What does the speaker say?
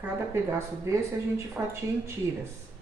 Cada pedaço desse a gente fatia em tiras.